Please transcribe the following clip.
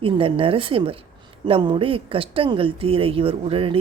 இந்த நரசிம்மர். நம்முடைய கஷ்டங்கள் தீர இவர் உடனடி.